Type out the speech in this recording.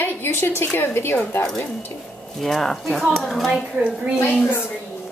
You should take a video of that room too. Yeah. We call them microgreens.